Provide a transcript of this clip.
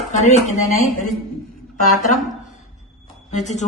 കറി വയ്ക്കുന്നതിനായി ഒരു പാത്രം വെച്ച്.